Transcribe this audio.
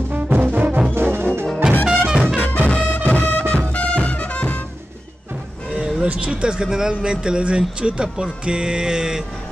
Los chutas generalmente le dicen chuta porque